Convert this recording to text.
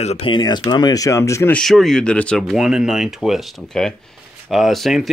Is a pain in the ass, but I'm going to show. I'm just going to show you that it's a 1 in 9 twist. Okay. Same thing.